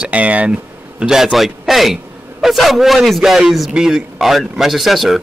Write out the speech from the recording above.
And the dad's like, hey, let's have one of these guys be my successor.